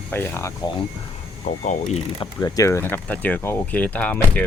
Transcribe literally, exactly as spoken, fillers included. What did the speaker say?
ไปหาของ เก่าๆอีกนะครับเผื่อเจอนะครับ ถ้าเจอก็โอเค ถ้าไม่เจอ